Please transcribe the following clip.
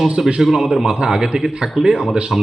সমস্ত বিষয়গুলো আমাদের মাথায় আগে থেকে থাকলে আমাদের সামনে।